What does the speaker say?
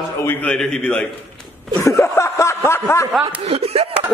A week later, he'd be like.